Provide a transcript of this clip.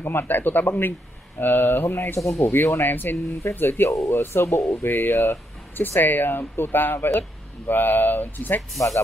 Có mặt tại Toyota Bắc Ninh. Hôm nay trong khuôn khổ video này em xin phép giới thiệu sơ bộ về chiếc xe Toyota Vios và chính sách và giá.